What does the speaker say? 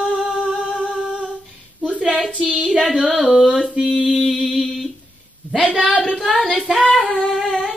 U sreći i radosti, ve dobru ponese.